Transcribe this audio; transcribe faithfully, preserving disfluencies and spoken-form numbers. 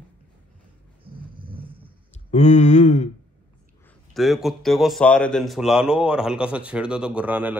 तो ये कुत्ते को सारे दिन सुला लो और हल्का सा छेड़ दो तो गुर्राने लग।